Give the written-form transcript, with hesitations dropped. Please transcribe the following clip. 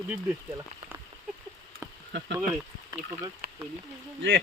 बीप दे त्याला. पकड हे. हे पकड पहिली. ये.